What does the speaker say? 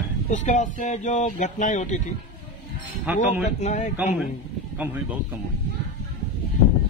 उसके बाद से जो घटनाएं होती थी, हाँ, वो घटनाएं कम हुई, बहुत कम हुई।